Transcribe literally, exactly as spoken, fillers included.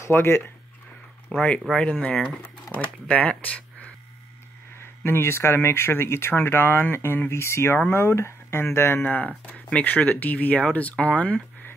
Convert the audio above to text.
Plug it right, right in there, like that. Then you just gotta make sure that you turned it on in V C R mode, and then uh, make sure that D V out is on.